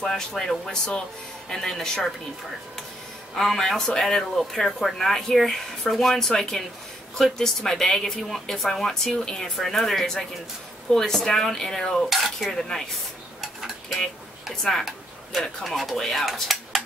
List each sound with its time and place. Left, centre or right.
0.0 s speech: centre
0.7 s speech: centre
3.3 s speech: centre
12.1 s speech: centre
14.5 s speech: centre
15.6 s speech: centre
16.3 s a sound: centre